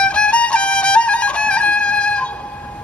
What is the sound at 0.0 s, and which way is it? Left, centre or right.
Music, left.